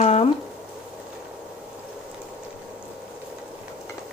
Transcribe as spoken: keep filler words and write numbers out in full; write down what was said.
ำ